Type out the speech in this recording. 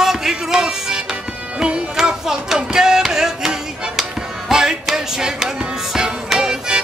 De grosso, nunca falta um que me diga, vai ter chegando o seu moço.